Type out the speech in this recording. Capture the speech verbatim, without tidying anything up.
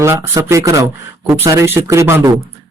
Subscribe करावं. खूप सारे शेतकरी बांधव.